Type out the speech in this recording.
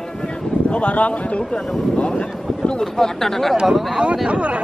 Oh, barang itu.